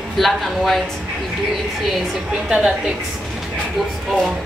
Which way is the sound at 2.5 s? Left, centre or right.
Centre.